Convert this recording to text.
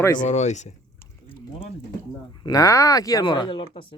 বড় হইছে। না কি আর মরা।